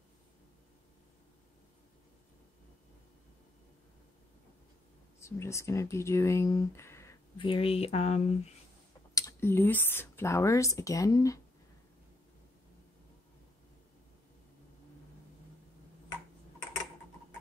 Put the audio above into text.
So I'm just going to be doing very loose flowers again.